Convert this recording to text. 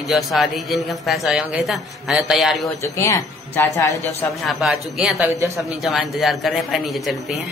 जो शादी जिनके पैसा गए था, हम तैयार भी हो चुके हैं। चाचा जो सब यहाँ पर आ चुके हैं, तभी जो सब नीचे हमारा इंतजार कर रहे हैं, पर नीचे चलते हैं।